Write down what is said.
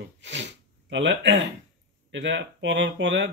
তাহলে এটা পড়ার পরে।